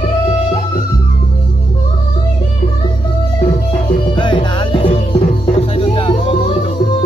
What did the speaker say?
এই।